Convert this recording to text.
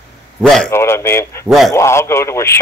Right. You know what I mean? Right. Well, I'll go to a